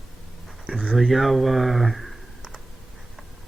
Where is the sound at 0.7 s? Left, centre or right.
Centre.